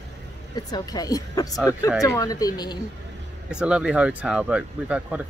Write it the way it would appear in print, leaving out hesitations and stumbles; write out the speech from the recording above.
It's okay. Okay. Don't want to be mean. It's a lovely hotel, but we've had quite a